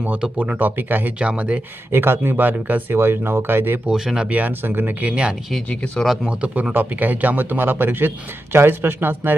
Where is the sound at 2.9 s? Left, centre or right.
Right.